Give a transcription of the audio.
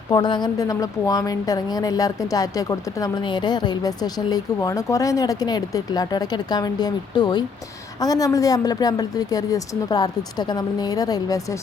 പോണത്. അങ്ങനെ നമ്മൾ പോകാൻ വേണ്ടിയിട്ട് ഇറങ്ങി. അങ്ങനെ എല്ലാവർക്കും ടാറ്റ കൊടുത്തിട്ട് നമ്മൾ നേരെ റെയിൽവേ സ്റ്റേഷനിലേക്ക് പോവാണ്. കുറേ ഒന്നും ഇടയ്ക്കിനെ എടുത്തിട്ടില്ല കേട്ടോ, ഇടയ്ക്ക് എടുക്കാൻ വേണ്ടി ഞാൻ വിട്ടുപോയി. അങ്ങനെ നമ്മൾ അമ്പലപ്പുഴ അമ്പലത്തിൽ കയറി ജസ്റ്റ് ഒന്ന് പ്രാർത്ഥിച്ചിട്ടൊക്കെ നമ്മൾ നേരെ റെയിൽവേ സ്റ്റേഷൻ.